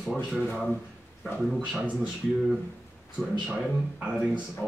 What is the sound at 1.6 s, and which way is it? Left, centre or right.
Speech, centre.